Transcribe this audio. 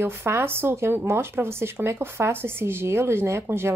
Eu faço, que eu mostro pra vocês como é que eu faço esses gelos, né, com gelatina.